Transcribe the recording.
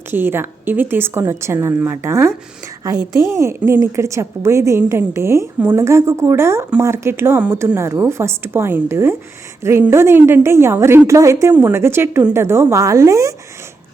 కీరా ఇవి తీసుకొని వచ్చాను అనమాట. అయితే నేను ఇక్కడ చెప్పబోయేది ఏంటంటే మునగాకు కూడా మార్కెట్లో అమ్ముతున్నారు, ఫస్ట్ పాయింట్. రెండోది ఏంటంటే ఎవరింట్లో అయితే మునగ చెట్టు ఉంటుందో వాళ్ళే